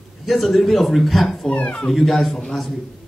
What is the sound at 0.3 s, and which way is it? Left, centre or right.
A man's voice, centre.